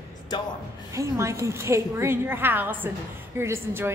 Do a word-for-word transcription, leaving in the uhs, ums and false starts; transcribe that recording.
Darn. Hey, Mike and Kate, we're in your house and you're just enjoying.